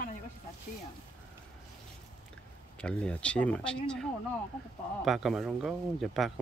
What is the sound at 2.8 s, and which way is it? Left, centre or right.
Speech, centre.